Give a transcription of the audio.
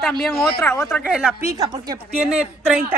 También otra que se la pica porque tiene 30.